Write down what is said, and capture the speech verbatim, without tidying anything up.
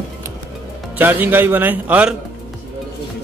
Charging का भी बनाए। और।